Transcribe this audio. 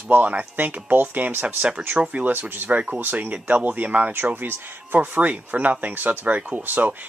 Well, and I think both games have separate trophy lists, which is very cool, so you can get double the amount of trophies for free, for nothing, so that's very cool. So